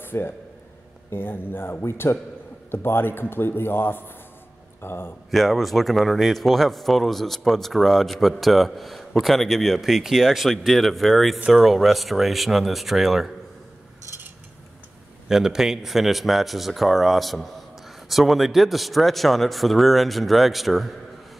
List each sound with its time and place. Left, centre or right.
0.0 s a sound: left
1.1 s speech: left
5.3 s speech: centre
15.2 s speech: centre